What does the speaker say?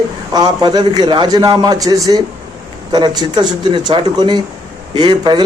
ఆ పదవికి రాజీనామా చేసి తన చిత్తశుద్ధిని చాటుకొని ఏ ప్రజల.